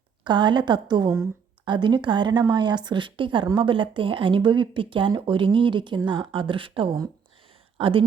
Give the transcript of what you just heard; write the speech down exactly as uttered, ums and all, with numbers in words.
കാലതത്ത്വവും അതിനു കാരണമായ സൃഷ്ടികർമ്മബലത്തെ അനുഭവിപ്പിക്കാൻ ഒരുങ്ങിയിരിക്കുന്ന അദൃഷ്ടവും. അതിനു.